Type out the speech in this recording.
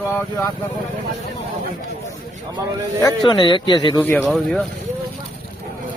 181 રૂપિયા ભાવ થયો.